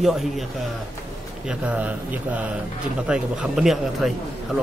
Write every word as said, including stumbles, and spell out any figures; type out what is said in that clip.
Yo hi ya ka ya ka ya ka jing batai ka ba khambania ka thai.